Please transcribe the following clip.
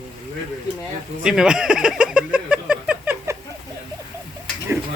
กินแหน่ ซิมเลยวะ